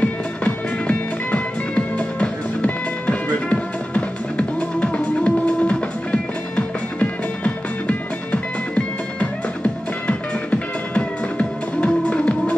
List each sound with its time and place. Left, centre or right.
0.0 s music: left